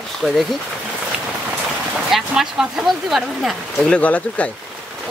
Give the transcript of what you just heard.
কই দেখি। এক মাস কথা বলতে পারবে না। এগুলো গলা চুলকায়?